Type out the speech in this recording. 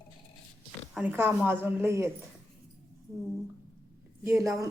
आणि कामं अजून लई आहेत. गेला.